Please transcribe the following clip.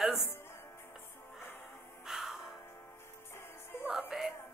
Yes. Love it.